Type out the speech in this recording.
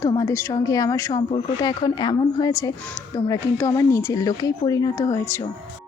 তোমাদের সঙ্গে আমার সম্পর্কটা এখন এমন হয়েছে, তোমরা কিন্তু আমার নিজের লোকেই পরিণত হয়েছো।